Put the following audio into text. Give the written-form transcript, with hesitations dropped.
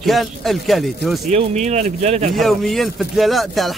كان الكاليتوس. يوميا راني في الدلالة تاع الحراش. يوميا في الدلالة تاع.